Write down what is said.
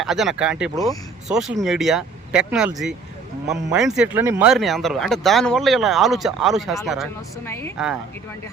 అదేనక్క, అంటే ఇప్పుడు social media, technology, mind సెట్లన్నీ మారినాయి అందరూ. అంటే దానివల్ల ఇలా ఆలోచిస్తున్నారా? ఆలోచనలు వస్తున్నాయి. ఇటువంటి.